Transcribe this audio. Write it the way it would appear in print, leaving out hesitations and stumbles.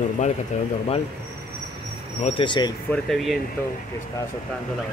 Normal, alcantarillado normal. Nótese el fuerte viento que está azotando la